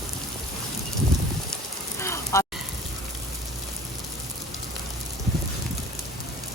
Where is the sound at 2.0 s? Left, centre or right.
Centre.